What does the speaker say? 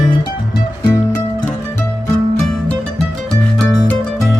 (no speech)